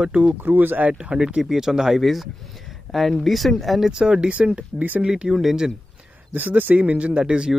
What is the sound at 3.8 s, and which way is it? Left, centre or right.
Speech, centre.